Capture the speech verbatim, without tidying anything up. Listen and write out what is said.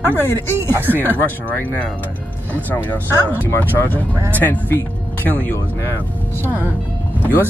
I'm ready to eat. I see him rushing right now. Like, I'm gonna tell you outside. See my charger? ten feet. Killing yours now. Sean. Yours.